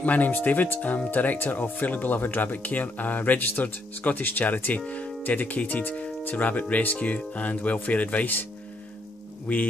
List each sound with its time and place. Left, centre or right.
0.0 s speech: left
9.5 s speech: left